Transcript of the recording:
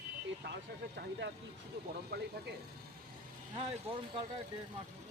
এই তালশাঁসের চাহিদা কি শুধু গরমকালেই থাকে? হ্যাঁ, এই গরমকালটা 1.5 মাস।